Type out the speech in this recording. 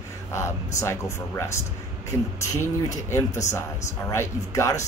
cycle for rest. Continue to emphasize, all right? You've got to